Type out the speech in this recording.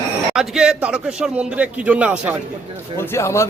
আজকে তারকেশ্বর মন্দিরে কি জন্য আসা আজকে? বলছি আমাদের।